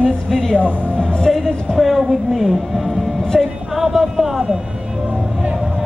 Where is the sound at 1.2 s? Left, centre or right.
Centre.